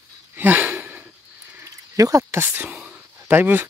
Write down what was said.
いや、よかったっすよ。だいぶ。